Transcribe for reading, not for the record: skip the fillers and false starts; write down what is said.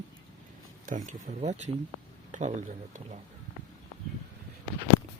Thank you for watching Travel Jagat Vlog.